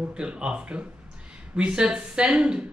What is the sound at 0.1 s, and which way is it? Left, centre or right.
A man's voice, right.